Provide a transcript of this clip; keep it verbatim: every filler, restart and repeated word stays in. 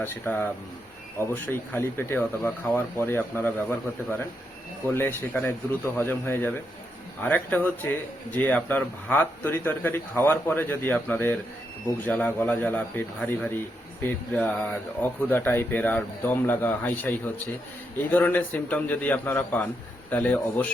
সেটা উম, অবশ্যই খালি পেটে অথবা খাওয়ার পরে আপনারা ব্যবহার করতে পারেন, করলে সেখানে দ্রুত হজম হয়ে যাবে। আর একটা হচ্ছে যে আপনার ভাত তরি তরকারি খাওয়ার পরে যদি আপনাদের বুক জ্বালা, গলা জ্বালা, পেট ভারী ভারী, পেট আহ, অক্ষুধা টাইপের আর দম লাগা, হাইসাই হচ্ছে, এই ধরনের সিমটম যদি আপনারা পান তাহলে অবশ্যই।